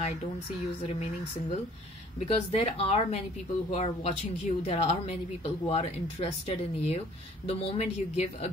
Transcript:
I don't see you as remaining single, because there are many people who are watching you. There are many people who are interested in you. The moment you give a